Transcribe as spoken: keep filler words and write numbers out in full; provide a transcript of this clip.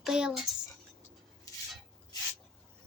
Билась.